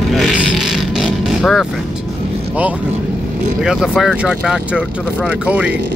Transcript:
Nice. Perfect. Oh, they got the fire truck back to hook to the front of Cody.